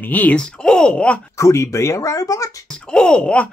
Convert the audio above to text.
He is. Or could he be a robot? Or